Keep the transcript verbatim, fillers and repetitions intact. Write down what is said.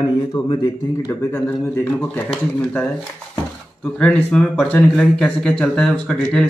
नहीं है। तो हमें देखते हैं कि डब्बे के अंदर हमें देखने को क्या क्या चीज़ मिलता है। तो फ्रेंड इसमें हमें पर्चा निकला कि कैसे क्या चलता है उसका डिटेल।